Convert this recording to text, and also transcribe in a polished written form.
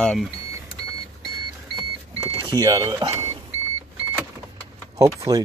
Get the key out of it. Hopefully